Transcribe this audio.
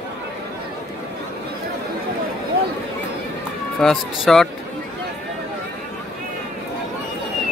First shot.